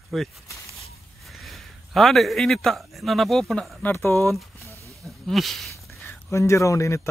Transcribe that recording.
ಒಯ್ and ಇನಿತ್ತ ನನ್ನ ಪೋಪುನ ನಡ್ತೋ ಒಂಜಿ round ಇನಿತ್ತ.